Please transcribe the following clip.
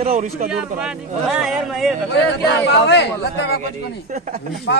और इसका जोड़ करा। हाँ यार, मैं।